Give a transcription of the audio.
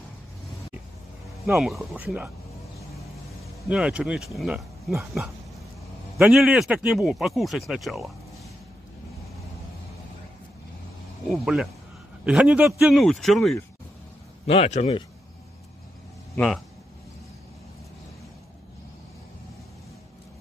На, мой хороший, на. На, Черныш, на, на, на. Да не лезь так к нему, покушай сначала. О, бля. Я не дотянусь, Черныш. На, Черныш. На.